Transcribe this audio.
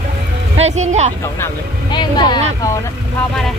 ให้สิ้นจ้ะ กินของน้ำอยู่ แห้ง ของน้ำ เขามาเลย